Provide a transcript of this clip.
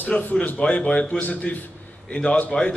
Terugvoer is baie baie positief en daar's baie.